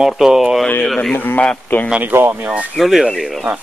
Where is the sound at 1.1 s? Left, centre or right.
Left.